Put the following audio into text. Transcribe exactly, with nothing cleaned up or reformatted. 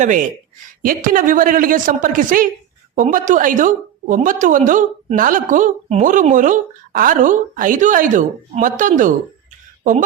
ಹೆಚ್ಚಿನ ವಿವರಗಳಿಗೆ ಸಂಪರ್ಕಿಸಿ ಒಂಬತ್ತು ಐದು ಒಂಬತ್ತು ಒಂದು ನಾಲ್ಕು ಮೂರು ಮೂರು ಆರು ಐದು ಐದು ಮತ್ತೊಂದು. ಒಂಬತ್ತು.